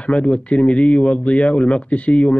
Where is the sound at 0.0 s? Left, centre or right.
Left.